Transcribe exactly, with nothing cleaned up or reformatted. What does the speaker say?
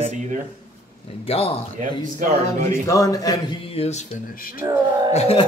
That either. And gone. He's Yep, sorry, gone. Buddy. He's done, and he is finished.